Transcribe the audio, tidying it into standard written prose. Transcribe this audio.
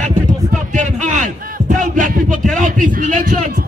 Black people stop getting high. Tell black people get out these religions.